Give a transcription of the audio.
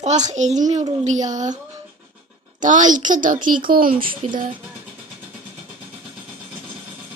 Ah, elim yoruldu ya. Daha 2 dakika olmuş bir de.